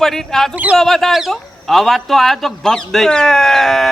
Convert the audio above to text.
પડી. આ ટુકડો અવાજ આવ્યો તો? અવાજ તો આવ્યો તો ભપ દઈ.